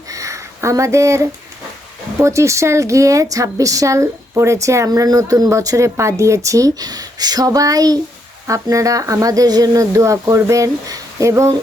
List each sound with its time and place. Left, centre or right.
0.1 s a sound: right
2.2 s speech: right
4.9 s speech: right
8.4 s speech: right
11.3 s speech: right